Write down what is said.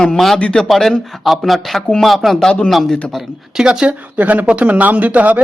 মা দিতে পারেন, আপনার ঠাকুমা, আপনার দাদুর নাম দিতে পারেন, ঠিক আছে? তো এখানে প্রথমে নাম দিতে হবে।